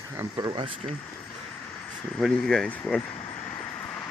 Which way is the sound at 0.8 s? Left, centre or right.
Right.